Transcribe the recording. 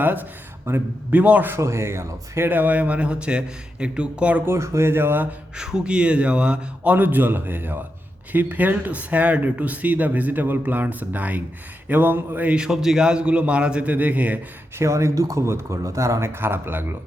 গাছ মানে বিমর্ষ হয়ে গেল। ফেড অ্যাওয়ে মানে হচ্ছে একটু কর্কশ হয়ে যাওয়া, শুকিয়ে যাওয়া, অনুজ্জ্বল হয়ে যাওয়া। He felt sad to see the vegetable plants dying. এবং এই সবজি গাছগুলো মারা যেতে দেখে সে অনেক দুঃখ বোধ করলো, তার অনেক খারাপ লাগলো।